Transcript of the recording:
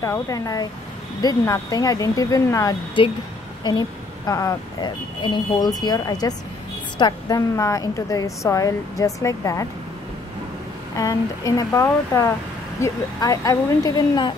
Out and I did nothing. I didn't even dig any holes here. I just stuck them into the soil just like that. And in about I wouldn't even